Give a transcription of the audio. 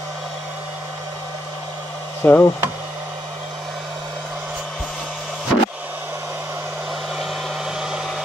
So.